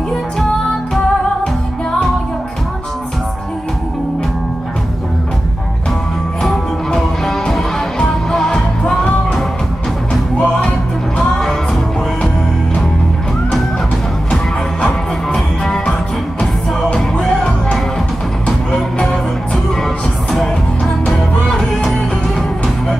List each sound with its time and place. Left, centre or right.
1.4 s music: centre
6.4 s music: centre
10.3 s music: left
15.2 s music: centre
19.5 s music: centre
21.1 s music: centre